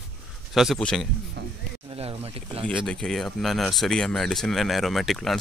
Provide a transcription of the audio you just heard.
Sir से पूछेंगे। ये देखिए, ये अपना नर्सरी है, medicine and aromatic plants.